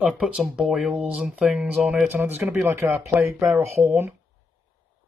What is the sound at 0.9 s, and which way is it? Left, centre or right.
Speech, right.